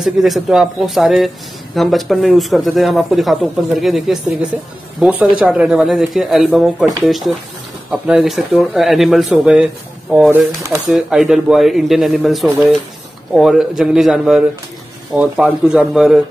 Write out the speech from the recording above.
जैसे कि देख सकते हो आपको सारे हम बचपन में यूज करते थे, हम आपको दिखाते हैं ओपन करके। देखिए इस तरीके से बहुत सारे चार्ट रहने वाले हैं। देखिए album of cut paste अपना देख सकते हो, एनिमल्स हो गए, और ऐसे idol boy Indian animals हो गए, और जंगली जानवर और पालतू जानवर।